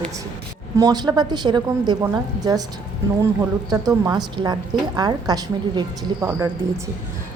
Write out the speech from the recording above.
মশলাপাতি সেরকম দেবো না, জাস্ট নুন হলুদটা তো মাস্ট লাগবে, আর কাশ্মীরি red chilli powder দিয়েছি।